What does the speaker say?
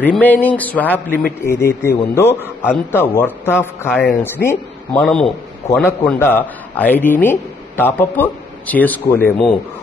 Remaining swap limit ఏదైతే ఉందో అంత వర్త్ ఆఫ్ కాయిన్స్ని మనము కొనకుండా ఐడిని టాపప్ చేసుకోలేము.